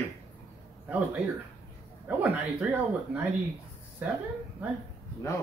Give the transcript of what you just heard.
That was later. That wasn't 93. That was 97? No.